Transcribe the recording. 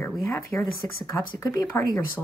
We have here the Six of Cups. It could be a part of your soul.